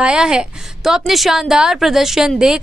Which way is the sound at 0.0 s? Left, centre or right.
Centre.